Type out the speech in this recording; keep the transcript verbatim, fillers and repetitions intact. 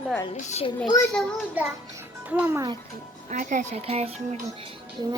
Böyle şeyler. Burada burada. Tamam arkadaşlar, kardeşim burada.